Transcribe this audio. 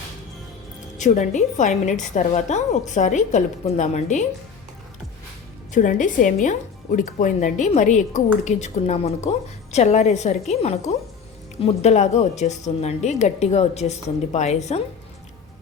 చూడండి, 5 మినిట్స్ తర్వాత ఒకసారి కలుపుకుందామండి. చూడండి, సేమియా ఉడికిపోయిందండి. మరీ ఎక్కువ ఉడికించుకున్నామనుకో చల్లారేసరికి మనకు ముద్దలాగా వచ్చేస్తుందండి, గట్టిగా వచ్చేస్తుంది పాయసం.